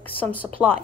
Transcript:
Some supplies.